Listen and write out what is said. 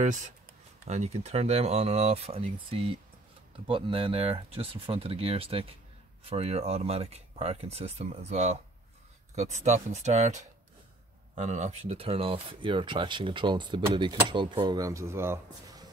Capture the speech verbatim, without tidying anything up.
And you can turn them on and off, and you can see the button down there just in front of the gear stick for your automatic parking system as well. You've got stop and start and an option to turn off your traction control and stability control programs as well.